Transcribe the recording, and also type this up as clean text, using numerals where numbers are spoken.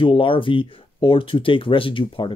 Larvae or to take residue particles.